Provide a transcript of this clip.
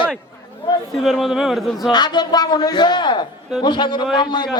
শিবের মধ্যে মেরে তুলছ। আগে বামন হইলে।